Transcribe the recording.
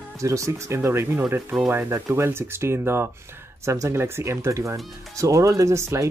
06 in the Redmi Note 8 Pro and the 1260 in the Samsung Galaxy M31. So overall there's a slight